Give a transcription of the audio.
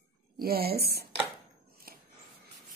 Yes.